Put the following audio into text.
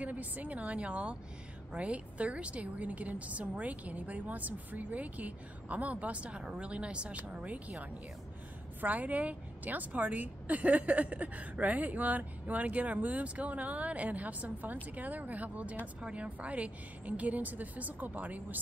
Gonna be singing on, y'all, right? Thursday, we're gonna get into some Reiki. Anybody want some free Reiki? I'm gonna bust out a really nice session on Reiki on you. Friday, dance party, right? You want to get our moves going on and have some fun together? We're gonna have a little dance party on Friday and get into the physical body with